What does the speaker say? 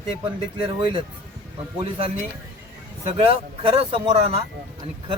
ते पण डिक्लेअर होईलच, पण पोलिसांनी सगळं खरं समोर आणा आणि खरं.